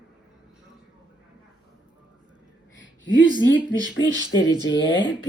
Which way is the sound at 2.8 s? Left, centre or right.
Left.